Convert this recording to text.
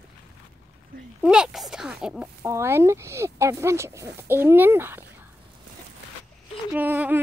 Next time on Adventures with Aiden and Nadia.